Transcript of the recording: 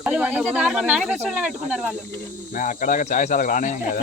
ఎంత దారుణం మేనిఫెస్టోలో పెట్టుకున్నారు వాళ్ళు. మేము అక్కడ చాయ్ సాలకు రానేయం కదా.